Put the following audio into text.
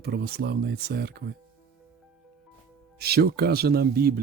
Православної церкви. Що каже нам Біблія?